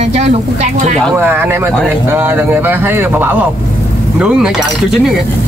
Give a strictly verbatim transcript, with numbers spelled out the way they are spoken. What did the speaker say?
Chơi lục căng Không, anh em ơi, tội nghiệp, tội nghiệp thấy bảo bảo không? Nướng nãy giờ chưa chín nữa kìa.